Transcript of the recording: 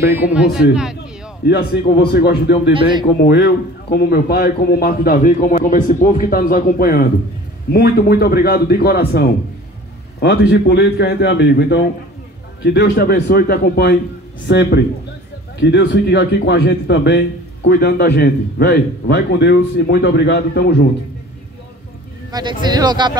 Bem como você. E assim como você gosta de homem de bem, como eu, como meu pai, como o Marcos Davi, como esse povo que está nos acompanhando. Muito, muito obrigado de coração. Antes de política, a gente é amigo. Então, que Deus te abençoe e te acompanhe sempre. Que Deus fique aqui com a gente também, cuidando da gente. Véi, vai com Deus e muito obrigado. Tamo junto. Vai ter que se deslocar pra